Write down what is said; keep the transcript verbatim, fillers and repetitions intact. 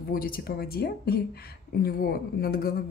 Водите по воде, и у него над головой.